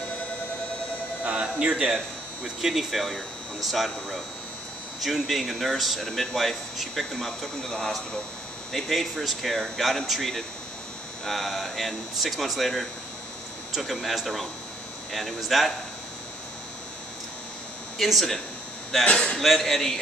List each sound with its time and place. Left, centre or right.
1.2 s speech: right
2.4 s speech: centre
17.9 s speech: centre
19.0 s a man's voice: centre
19.3 s a man's voice: centre